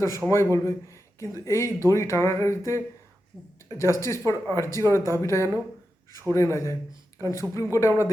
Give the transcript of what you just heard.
সময় বলবে, কিন্তু এই দড়ি টানাটানিতে জাস্টিস ফর আরজিকরের দাবিটা যেন সরে না যায়। কারণ সুপ্রিম কোর্টে আমরা।